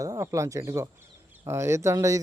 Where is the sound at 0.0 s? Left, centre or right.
Right.